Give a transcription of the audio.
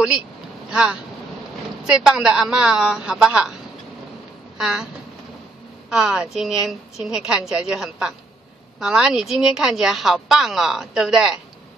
励哈，最棒的阿嬷哦，好不好？今天看起来就很棒。妈妈，你今天看起来好棒哦，对不对？